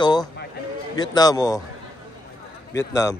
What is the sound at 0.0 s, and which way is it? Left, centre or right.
Speech, centre.